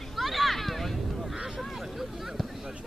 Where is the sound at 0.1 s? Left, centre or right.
Centre.